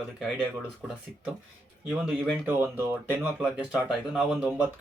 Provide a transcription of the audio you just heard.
ಅದಕ್ಕೆ ಐಡಿಯಾಗಳು ಕೂಡ ಸಿಕ್ತು. ಈ ಒಂದು ಇವೆಂಟು ಒಂದು 10 ಓ ಕ್ಲಾಕ್ಗೆ ಸ್ಟಾರ್ಟ್ ಆಯಿತು. ನಾವೊಂದು 9.